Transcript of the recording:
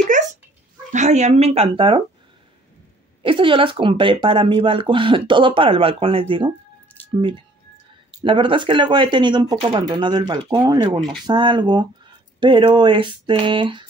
Chicas, ay, a mí me encantaron. Estas yo las compré para mi balcón. Todo para el balcón, les digo. Miren. La verdad es que luego he tenido un poco abandonado el balcón. Luego no salgo. Pero.